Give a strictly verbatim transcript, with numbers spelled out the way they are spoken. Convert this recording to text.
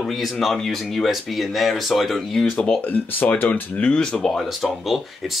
Reason I'm using U S B in there is so I don't use the so I don't lose the wireless dongle. It's